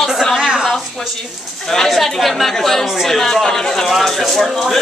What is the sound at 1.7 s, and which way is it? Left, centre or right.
Speech, centre.